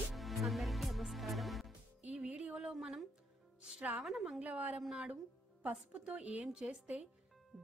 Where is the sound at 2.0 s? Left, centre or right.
Centre.